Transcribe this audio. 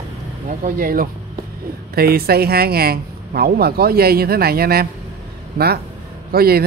Nó có dây luôn. Thì size 2000 mẫu mà có dây như thế này nha anh em. Đó, có dây.